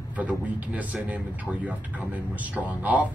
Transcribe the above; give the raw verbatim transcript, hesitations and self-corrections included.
For the weakness in inventory, you have to come in with strong offense.